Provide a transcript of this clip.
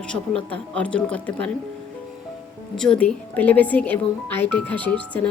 সফলতা অর্জন করতে পারেন। যদি প্লেবেসিক এবং আইটেক হাসির চ্যানেল।